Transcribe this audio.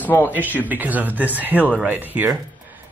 Small issue because of this hill right here.